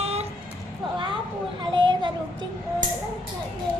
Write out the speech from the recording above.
ว้าวปูทะเลสนุกจริงเลยเลิกเลย